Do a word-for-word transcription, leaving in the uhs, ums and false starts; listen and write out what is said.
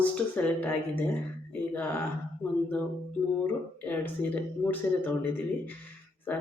ಅಷ್ಟು ಸೆಲೆಕ್ಟ್ ಆಗಿದೆ. ಈಗ ಒಂದು ಮೂರು ಎರಡು ಸೀರೆ, ಮೂರು ಸೀರೆ ತೊಗೊಂಡಿದ್ದೀವಿ.